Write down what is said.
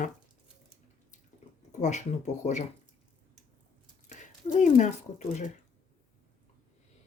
Квашену похожа. Ну і м'яско теж.